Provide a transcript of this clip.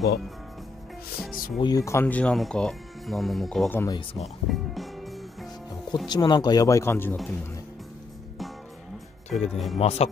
が、そういう感じなのか、何なのかわかんないですが。こっちもなんかやばい感じになってるもんね。というわけでね、まさ